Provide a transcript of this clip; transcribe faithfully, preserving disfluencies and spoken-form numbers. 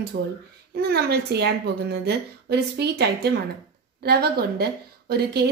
World. ഇന്ന് നമ്മൾ ചെയ്യാൻ പോകുന്നത് ഒരു സ്വീറ്റ് ഐറ്റമാണ്. റവ കൊണ്ട് ഒരു.